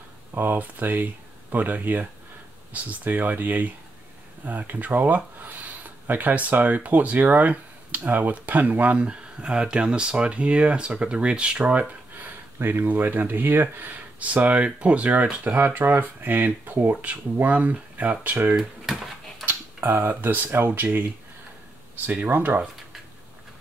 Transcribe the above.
Of the Buddha here. This is the IDE controller. Okay, so port 0 with pin 1 down this side here. So I've got the red stripe leading all the way down to here. So port 0 to the hard drive and port 1 out to this LG cdrom drive.